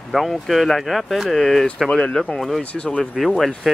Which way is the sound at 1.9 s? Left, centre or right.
Centre.